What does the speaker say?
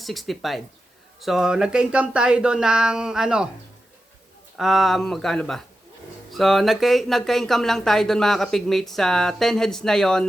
65. So, nagka-income tayo doon ng ano, magkano ba? So, nagka-income lang tayo doon, mga kapigmates, sa 10 heads na yon.